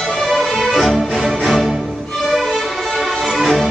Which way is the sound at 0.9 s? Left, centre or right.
Centre.